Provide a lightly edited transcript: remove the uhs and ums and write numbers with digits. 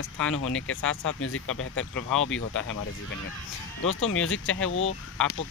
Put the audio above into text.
स्थान होने के साथ साथ म्यूज़िक का बेहतर प्रभाव भी होता है हमारे जीवन में। दोस्तों, म्यूज़िक चाहे वो आपको।